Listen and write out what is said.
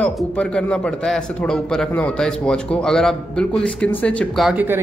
ऊपर करना पड़ता है, ऐसे थोड़ा ऊपर रखना होता है इस वॉच को। अगर आप बिल्कुल स्किन से चिपका के करेंगे।